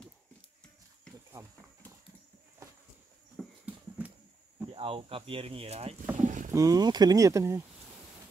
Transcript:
គេឲ្យកាពីរងាដែរ គ្មានល្ងាទេ។